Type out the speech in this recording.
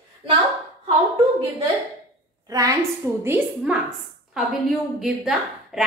Now, how to give the ranks to these monks? How will you give the